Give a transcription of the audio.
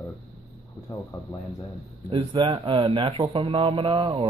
hotel called Land's End. Is that a natural phenomena or?